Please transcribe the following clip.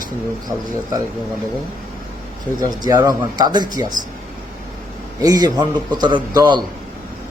খালেদা জিয়া, তারেক রহমান এবং শহীদ জিয়াউর রহমান, তাদের কি আছে? এই যে ভণ্ড প্রতারক দল।